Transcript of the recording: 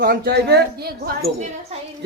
ত্রাণ চাইবে দেবো।